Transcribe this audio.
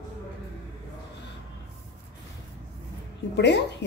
இப்படி.